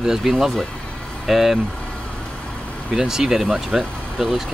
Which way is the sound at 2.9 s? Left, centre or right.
Centre.